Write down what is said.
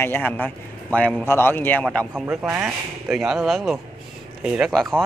Giá hành thôi. Mà thỏ đỏ Kiên Giang mà trồng không rứt lá từ nhỏ tới lớn luôn thì rất là khó.